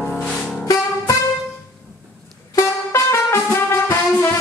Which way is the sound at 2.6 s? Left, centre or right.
Left.